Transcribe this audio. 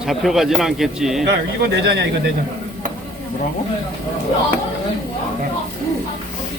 잡혀가진 않겠지. 야, 이건 내 잔이야, 이건 내 잔. 뭐라고?